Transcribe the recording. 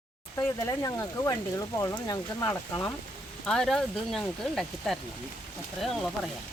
ഇതിൽ ഞങ്ങൾക്ക് വണ്ടികൾ പോകണം, ഞങ്ങൾക്ക് നടക്കണം. ആ ഒരു ഇത് ഞങ്ങൾക്ക് ഉണ്ടാക്കി തരണം. അത്രയേ ഉള്ളൂ പറയാം.